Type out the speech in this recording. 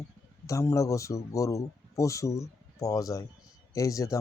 দামড়া গরু প্রচুর পাওয়া যায়। এই যে।